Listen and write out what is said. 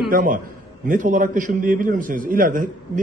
Ama net olarak da şunu diyebilir misiniz? İleride